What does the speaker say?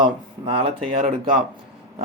നാളെ തയ്യാറെടുക്കാം.